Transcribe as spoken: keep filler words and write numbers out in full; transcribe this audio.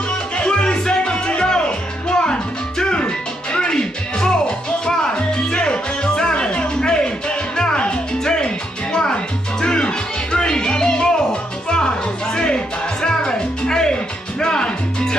twenty seconds to go. One, two, three, four, five, six, seven, eight, nine, ten. One, two, three, four, five, six, seven, eight, nine, ten.